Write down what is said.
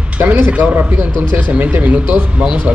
También es secado rápido, entonces en 20 minutos vamos a